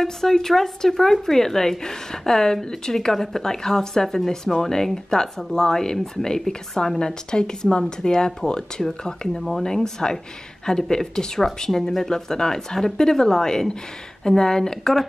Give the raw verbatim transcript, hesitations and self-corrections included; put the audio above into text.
I'm so dressed appropriately. Um, literally got up at like half seven this morning. That's a lie in for me because Simon had to take his mum to the airport at two o'clock in the morning, so had a bit of disruption in the middle of the night. So I had a bit of a lie in and then got up.